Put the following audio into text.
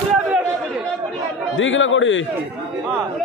2 kilo 20।